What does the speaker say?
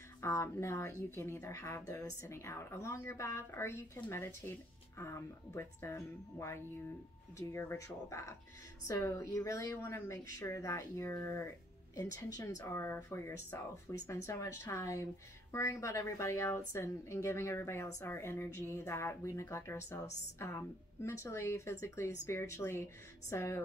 Now you can either have those sitting out along your bath, or you can meditate with them while you do your ritual bath. So you really want to make sure that your intentions are for yourself. We spend so much time worrying about everybody else and giving everybody else our energy that we neglect ourselves mentally, physically, spiritually. So